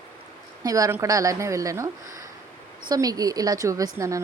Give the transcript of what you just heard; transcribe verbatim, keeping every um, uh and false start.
ఈ వారం కూడా అలానే వెళ్ళాను. సో మీకు ఇలా చూపిస్తున్నాను.